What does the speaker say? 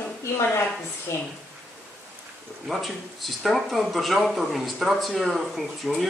Има някакви схеми? Значи, системата на държавната администрация функционира.